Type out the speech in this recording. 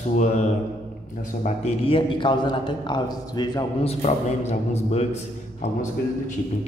sua bateria e causando até às vezes alguns problemas, alguns bugs, algumas coisas do tipo.